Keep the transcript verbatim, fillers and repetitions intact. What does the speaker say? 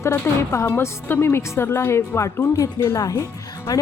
तर आता हे पहा, मस्त मी मिक्सरला हे वाटून घेतलेलं आहे आणि.